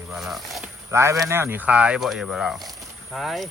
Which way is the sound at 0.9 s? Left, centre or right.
Centre.